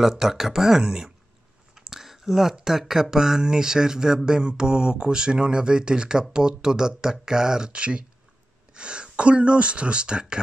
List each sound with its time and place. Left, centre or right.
0.0 s speech: centre